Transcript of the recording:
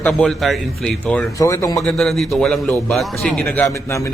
Portable tire inflator. So itong maganda lang dito, walang lobat kasi yung ginagamit namin.